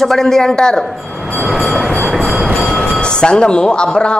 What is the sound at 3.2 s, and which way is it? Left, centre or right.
Speech, centre.